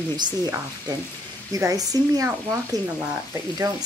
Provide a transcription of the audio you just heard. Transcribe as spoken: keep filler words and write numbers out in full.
You see often. You guys see me out walking a lot, but you don't.